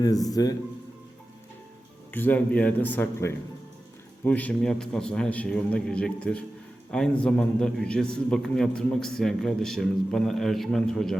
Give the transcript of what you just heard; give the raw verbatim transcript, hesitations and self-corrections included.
Güzel bir yerde saklayın. Bu işlemi yaptıktan sonra her şey yoluna girecektir. Aynı zamanda ücretsiz bakım yaptırmak isteyen kardeşlerimiz bana Ercüment Hocam.